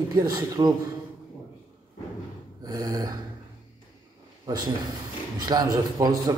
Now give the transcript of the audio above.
Pierwszy klub, właśnie myślałem, że w Polsce.